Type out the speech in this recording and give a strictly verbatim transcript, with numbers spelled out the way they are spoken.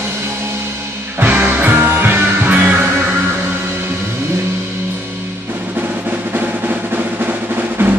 (no speech)